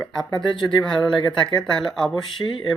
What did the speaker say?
আপনাদের যদি ভালো লেগে থাকে তাহলে অবশ্যই।